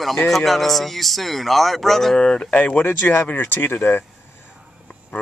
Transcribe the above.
And I'm gonna come down and see you soon. All right, brother? Word. Hey, what did you have in your tea today?